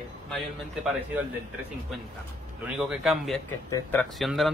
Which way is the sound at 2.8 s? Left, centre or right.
Centre.